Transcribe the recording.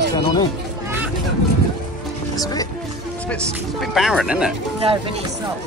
What's going on here? It's a bit barren, isn't it? No, but it's not.